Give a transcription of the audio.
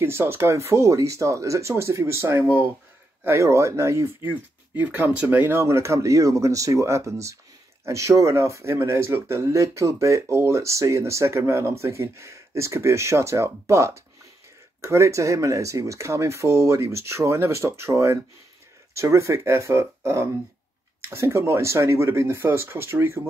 Starts going forward. He starts. It's almost as if he was saying, "Well, hey, all right, now you've come to me. Now I'm going to come to you, and we're going to see what happens." And sure enough, Jimenez looked a little bit all at sea in the second round. I'm thinking this could be a shutout. But credit to Jimenez, he was coming forward. He was trying, never stopped trying. Terrific effort. I think I'm right in saying he would have been the first Costa Rican